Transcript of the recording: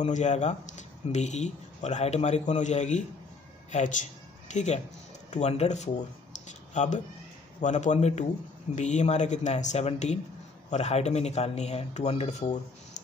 हो जाएगा BE और हाइट हमारी कौन हो जाएगी H, ठीक है, 204। अब 1/2 BE हमारा कितना है 17 और हाइट हमें निकालनी है 204।